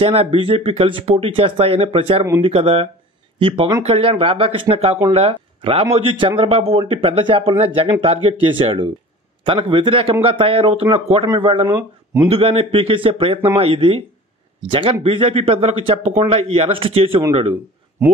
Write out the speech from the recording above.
Janasena, BJP కలిసి పోటీ చేస్తాయనే ప్రచారం ఉంది కదా. ఈ పవన్ కళ్యాణ్, రాధాకృష్ణ కాకుండా రామోజీ, చంద్రబాబు వంటి పెద్ద చేపలనే జగన్ టార్గెట్ చేశాడు. తనకు వ్యతిరేకంగా తయారవుతున్న కూటమి వాళ్లను ముందుగానే పీకేసే ప్రయత్నమా ఇది? జగన్ బీజేపీ పెద్దలకు చెప్పకుండా ఈ అరెస్టు చేసి ఉండడు.